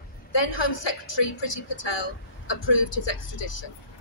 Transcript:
Then Home Secretary Priti Patel approved his extradition.